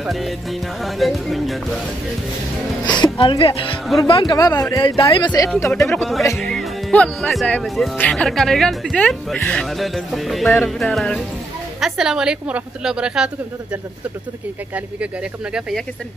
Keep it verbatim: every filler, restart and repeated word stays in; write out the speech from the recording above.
Alfiya gurbaan gabaabaa daa'ima se'eetiin qabadhee bira kutu ga'e. Wallahi daa'ima jee harkaan eegalti jeen. Wallahi rabbi araarame. Assalaamu alaikum warahmatullahi wabarakatuh. Kabajamtoota jaallatamtoota hordoftoota keenya qaqqaalii fi gaggaarii, akkam nagaa fayyaa keessan?